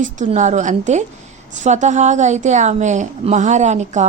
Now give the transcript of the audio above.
ఇస్తున్నారు అంతే. స్వతహాగా అయితే ఆమె మహారాణి.